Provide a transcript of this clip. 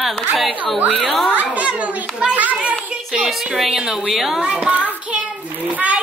It looks like a wheel. So you're screwing in the wheel? My mom can.